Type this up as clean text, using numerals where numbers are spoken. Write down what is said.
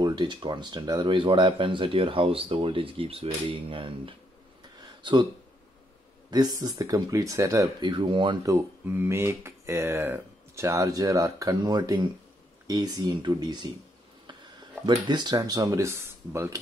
Voltage constant. Otherwise what happens at your house, the voltage keeps varying. And so this is the complete setup if you want to make a charger or converting AC into DC. But this transformer is bulky.